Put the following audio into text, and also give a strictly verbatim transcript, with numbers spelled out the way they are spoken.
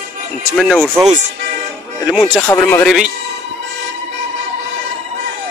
نتمنوا الفوز المنتخب المغربي.